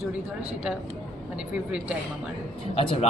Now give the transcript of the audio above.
জড়িয়ে ধরা, সেটা মানে ফেভারিট টাইম আমার। আচ্ছা।